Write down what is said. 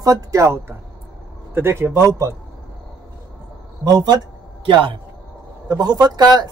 बहुपद क्या होता है? तो देखिए बहुपद क्या है, तो बहुपद का